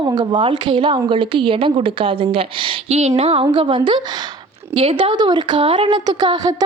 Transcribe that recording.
உங்கள் வாழ்க்கையில் அவங்களுக்கு இடம் கொடுக்காதுங்க. ஏன்னா அவங்க வந்து ஏதாவது ஒரு காரணத்துக்காகத்தான்.